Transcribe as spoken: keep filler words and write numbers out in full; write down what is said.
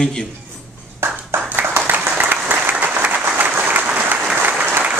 Thank you.